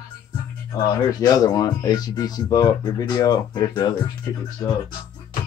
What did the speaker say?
Here's the other one, AC/DC Blow Up Your Video. Here's the other ticket stub.